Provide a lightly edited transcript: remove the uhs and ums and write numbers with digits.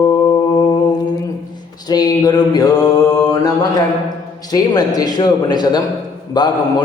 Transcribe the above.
ஸ்ரீ குருப்யோ நமக. ஸ்ரீமத் விஸ்வோபனிஷதம் பாகம்.